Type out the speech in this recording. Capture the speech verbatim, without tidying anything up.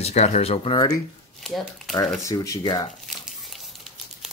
She's got hers open already? Yep. All right, let's see what you got.